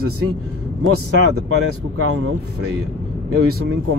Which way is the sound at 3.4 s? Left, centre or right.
Right.